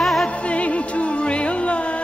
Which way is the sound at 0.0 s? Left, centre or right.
Centre.